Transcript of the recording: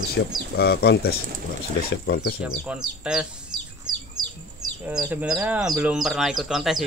Siap kontes, sudah siap kontes? Siap kontes. Sebenarnya belum pernah ikut kontes sih.